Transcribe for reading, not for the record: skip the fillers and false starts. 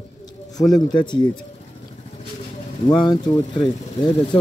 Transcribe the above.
Follow 38. 1, 2, 3.